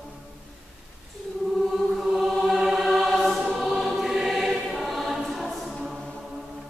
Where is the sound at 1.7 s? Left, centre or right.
Centre.